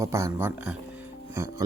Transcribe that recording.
ป่านวัด เขา